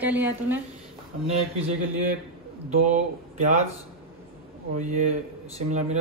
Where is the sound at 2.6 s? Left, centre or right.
Right.